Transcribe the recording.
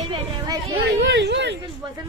वजन।